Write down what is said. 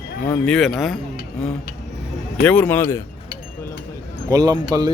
నీవేనా? ఏ ఊరు మనది? కొల్లంపల్లి.